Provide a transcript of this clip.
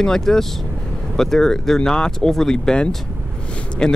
Like this, but they're not overly bent, and